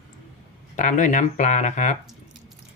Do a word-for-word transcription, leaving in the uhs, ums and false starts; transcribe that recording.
ตามด้วยน้ำปลานะครับ